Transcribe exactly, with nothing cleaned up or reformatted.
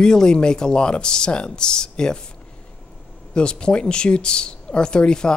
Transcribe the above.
Really make a lot of sense if those point and shoots are thirty-five.